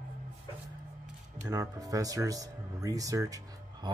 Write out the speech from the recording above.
In our professor's research.